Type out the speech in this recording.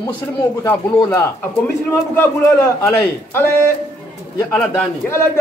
Musilimoo buka buloo laa. A ko misilimo buka buloo laa. Ala ye. Ala ye. I ye Ala daani. I ye Ala.